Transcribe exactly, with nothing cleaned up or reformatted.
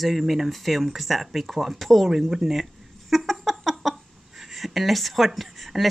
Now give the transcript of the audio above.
Zoom in and film, because that'd be quite boring, wouldn't it? Unless I unless.